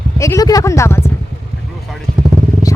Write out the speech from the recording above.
এগুলো কিরকম দাম আছে? এগুলো 650।